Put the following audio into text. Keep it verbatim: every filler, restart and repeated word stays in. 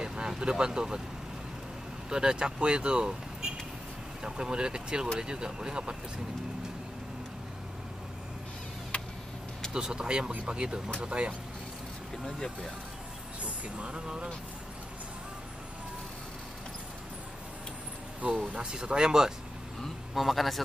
Nah, itu depan tuh, Pak. Itu ada cakwe tuh. Cakwe modelnya kecil boleh juga. Boleh nggak parkir sini? Tuh soto ayam pagi-pagi tuh, mau soto ayam. Masukin aja apa ya? Masukin marah nggak orang? Tuh, nasi soto ayam, Bos. Hmm? Mau makan nasi